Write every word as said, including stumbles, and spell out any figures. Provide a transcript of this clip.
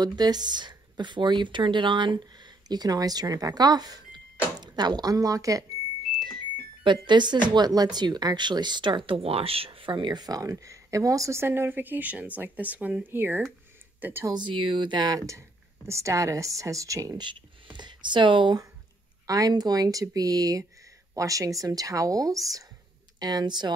This before you've turned it on, you can always turn it back off. That will unlock it. But this is what lets you actually start the wash from your phone. It will also send notifications like this one here that tells you that the status has changed. So I'm going to be washing some towels, and so